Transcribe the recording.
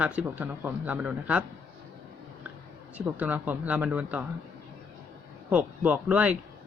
ครับ 16 ธันวาคม เรามาดูนะครับ 16 ธันวาคม เรามาดูต่อ 6 บวกด้วย